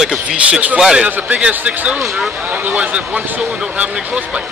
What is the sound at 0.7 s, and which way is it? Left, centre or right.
Speech, centre.